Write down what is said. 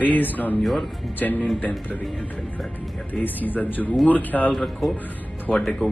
Based on your genuine temporary entry criteria. تے اس چیز دا ضرور خیال رکھو، تہاڈے کول۔